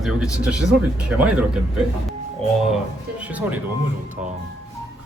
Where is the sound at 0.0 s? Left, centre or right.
Centre.